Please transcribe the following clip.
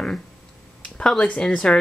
Publix insert.